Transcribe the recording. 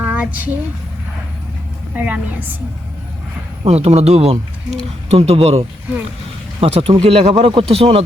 আছে আর আমি আছি। মানে তোমরা দুই বোন, তুমি তো বড়। হ্যাঁ। আচ্ছা, তুমি কি লেখাপড়া করতেছো না?